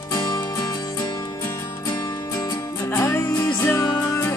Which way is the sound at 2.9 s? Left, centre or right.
Left.